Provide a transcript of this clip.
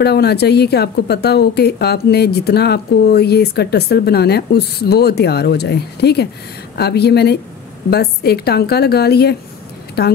होना चाहिए कि आपको पता हो कि आपने जितना आपको ये इसका टसल बनाना है उस वो तैयार हो जाए। ठीक है, अब ये मैंने बस एक टांका लगा लिया है।